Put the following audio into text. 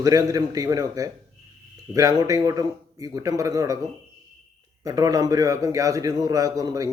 സുധീരേന്ദ്രനും ടീമിനുമൊക്കെ ഇവരങ്ങോട്ടും ഇങ്ങോട്ടും ഈ കുറ്റം പറഞ്ഞ് നടക്കും. പെട്രോൾ 50 രൂപ ആക്കും, ഗ്യാസ് 200 രൂപ ആക്കും എന്ന് പറയും.